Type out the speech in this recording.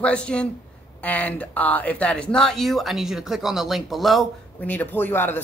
Question. And if that is not you, I need you to click on the link below. We need to pull you out of the